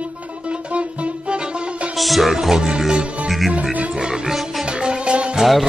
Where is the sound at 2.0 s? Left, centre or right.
Centre.